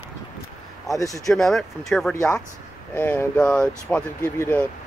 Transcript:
This is Jim Emmett from Tierra Verde Yachts, and just wanted to give you the